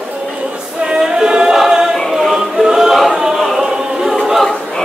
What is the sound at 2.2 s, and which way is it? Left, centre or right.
Choir, centre.